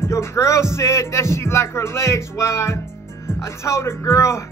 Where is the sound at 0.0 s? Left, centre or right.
Left.